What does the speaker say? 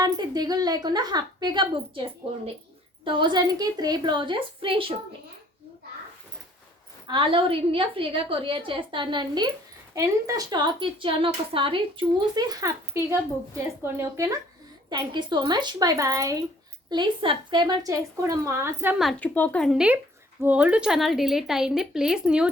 ఎలాంటి దిగులు లేకుండా హ్యాపీగా బుక్ చేసుకోండి. 1000కి 3 blouses, free shipping, all over India ఫ్రీగా కొరియర్ చేస్తానండి. ఎంత స్టాక్ ఇచ్చానో ఒకసారి చూసి హ్యాపీగా బుక్ చేసుకోండి, ఓకేనా? Thank you so much, bye bye. Please subscriber చేసుకోవడం మాత్రం మర్చిపోకండి. Old channel delete అయింది, ప్లీజ్ న్యూ.